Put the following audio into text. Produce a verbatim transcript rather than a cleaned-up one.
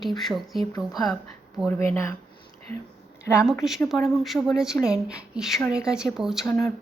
শক্তির প্রভাব পড়বে না। রামকৃষ্ণ পরমহংস বলেছিলেন, ঈশ্বরের কাছে পৌঁছানোর।